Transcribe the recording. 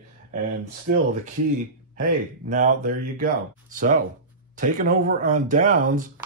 And still the key, hey, now there you go. So taking over on downs.